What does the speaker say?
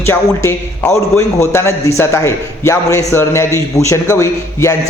च्या उलटे आउटगोईंग होताना दिसत आहे. यामुळे सरन्यायाधीश भूषण गवई यांचा.